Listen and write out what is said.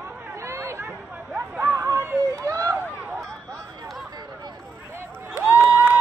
Let's go, RBU!